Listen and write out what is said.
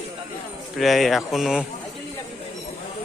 প্রায় এখনো।